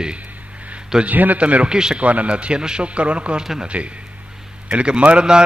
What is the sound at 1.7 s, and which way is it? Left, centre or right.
Mantra, right.